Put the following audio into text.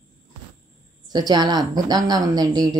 So చాలా అద్భుతంగా ఉందండి ఈ.